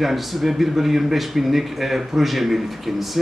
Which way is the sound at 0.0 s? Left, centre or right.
Centre.